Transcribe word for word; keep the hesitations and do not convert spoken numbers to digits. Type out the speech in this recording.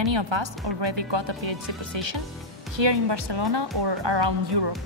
Many of us already got a P H D position here in Barcelona or around Europe.